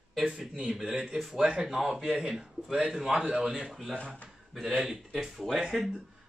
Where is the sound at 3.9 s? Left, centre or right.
Left.